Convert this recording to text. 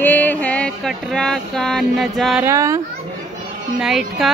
ये है कटरा का नज़ारा नाइट का।